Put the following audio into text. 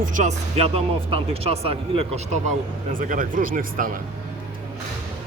Wówczas wiadomo w tamtych czasach, ile kosztował ten zegarek w różnych stanach.